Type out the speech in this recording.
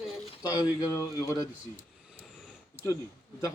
তার এখানে ইয়ে করে দিছি, বুঝছো নি?